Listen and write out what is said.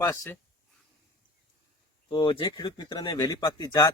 કપાસ છે. તો જે ખેડૂત મિત્રને વહેલી પાકતી જાત.